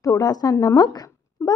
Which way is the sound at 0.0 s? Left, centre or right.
Left.